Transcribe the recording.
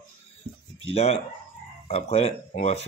Et puis là, après, on va faire.